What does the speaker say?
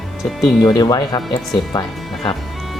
Setting your device ครับ Accept ไปนะครับ